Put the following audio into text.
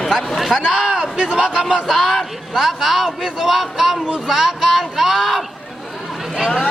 คณะวิศวกรรมศาสตร์ สาขาวิศวกรรมอุตสาหการครับ